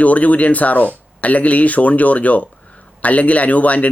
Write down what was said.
George Kurian സാറോ അല്ലെങ്കിൽ ഈ Sean ജോർജോ അല്ലെങ്കിൽ അനൂപ്.